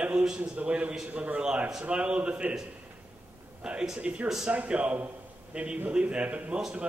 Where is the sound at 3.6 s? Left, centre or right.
Centre.